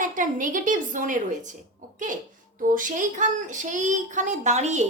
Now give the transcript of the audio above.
একটা নেগেটিভ জোনে রয়েছে, ওকে? তো সেইখানে দাঁড়িয়ে।